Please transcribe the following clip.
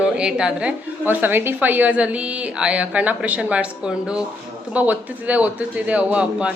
ಏಟಾದರೆ ಅವ್ರು 75 ಇಯರ್ಸಲ್ಲಿ ಕಣ್ಣಾಪ್ರೇಷನ್ ಮಾಡಿಸ್ಕೊಂಡು ತುಂಬ ಒತ್ತುತ್ತಿದೆ ಒತ್ತುತ್ತಿದೆ ಅವ್ವ ಅಪ್ಪ.